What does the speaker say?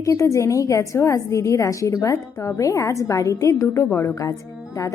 তো জেনেই গেছো আজ দিদির আশীর্বাদ। তবে আজ বাড়িতে দুটো বড় কাজ। দাদা।